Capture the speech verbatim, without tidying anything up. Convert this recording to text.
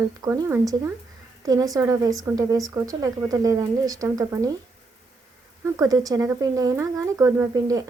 కలుపుకొని మంచిగా తినే సోడా వేసుకుంటే వేసుకోవచ్చు, లేకపోతే లేదండి, ఇష్టంతో పని. కొద్దిగా శనగపిండి అయినా కానీ గోధుమ పిండి.